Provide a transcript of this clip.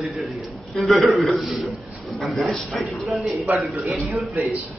And very strict. Particularly in your place.